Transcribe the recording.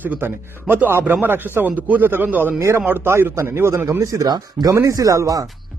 ಸಿಗುತ್ತಾನೆ ಮತ್ತು ಆ ಬ್ರಹ್ಮ ರಾಕ್ಷಸ ಒಂದು ಕೂದಲು ತಗೊಂಡು ಅದನ್ನು ನೇರ ಮಾಡುತ್ತಾ ಇರುತ್ತಾನೆ. ನೀವು ಅದನ್ನು ಗಮನಿಸಿದ್ರಾ? ಗಮನಿಸಿಲ್ಲ ಅಲ್ವಾ?